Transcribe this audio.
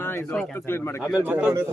ಇದು ಅಷ್ಟು ಕ್ಲೀನ್ ಮಾಡಿ. ಆಮೇಲೆ ಮತ್ತೊಂದು.